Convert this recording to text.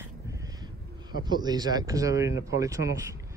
I put these out because they were in the polytunnels.